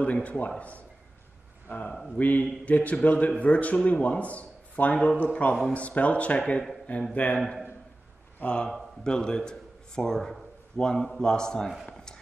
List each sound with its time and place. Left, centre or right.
0.0 s speech: left
8.4 s speech: left
9.0 s a man's voice: centre
11.8 s a sound: centre